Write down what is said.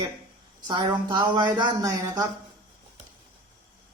ก็บสายรองเท้าไว้ด้านในนะครับ